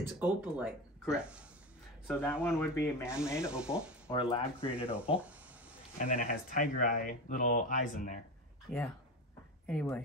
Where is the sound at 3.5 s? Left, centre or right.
Centre.